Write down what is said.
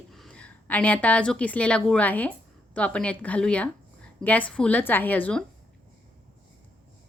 आणि आता जो किसलेला गूळ आहे तो आपण यात घालूया. गॅस फुलच आहे अजून.